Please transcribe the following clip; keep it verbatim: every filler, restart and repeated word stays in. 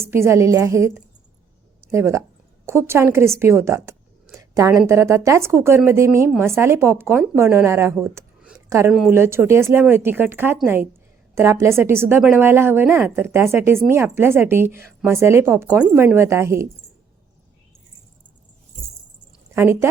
Crispy झालेले आहेत. हे बघा, खूप छान क्रिस्पी होतात. त्यानंतर आता त्याच कुकरमध्ये मी मसाले पॉपकॉर्न बनवणार आहोत, कारण मुलं छोटी असल्यामुळे तिखट खात नाहीत, तर आपल्यासाठी सुद्धा बनवायला हवं ना, तर त्यासाठीच मी आपल्यासाठी मसाले पॉपकॉर्न बनवत आहे. आणि त्या